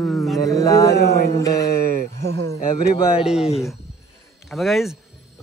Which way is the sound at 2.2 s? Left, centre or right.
Right.